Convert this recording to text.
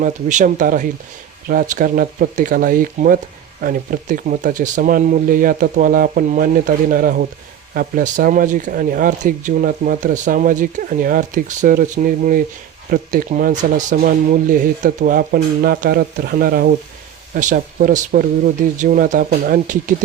विषमता राहील. राजकारणात प्रत्येकाला एक मत आणि प्रत्येक मताचे समान मूल्य या तत्वाला आपण मान्यता देणार आहोत. आपल्या सामाजिक आणि आर्थिक जीवनात मात्र सामाजिक आणि आर्थिक संरचनेमुळे प्रत्येक माणसाला समान मूल्य हे तत्व आपण नाकारत राहणार आहोत. अशा परस्पर विरोधी जीवनात आपण आणखी किती?